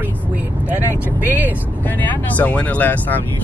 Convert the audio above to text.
With. That ain't your business. Honey, I know. So when the last time you